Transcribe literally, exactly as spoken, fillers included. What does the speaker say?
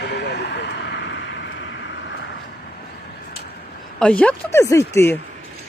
А як туди зайти?